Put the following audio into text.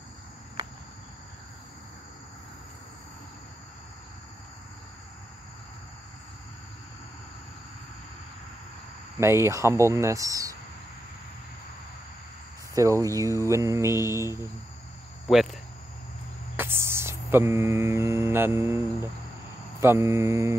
May humbleness fill you and me with.